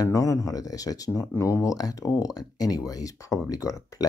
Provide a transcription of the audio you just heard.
Not on holiday, so it's not normal at all. And anyway, he's probably got a play.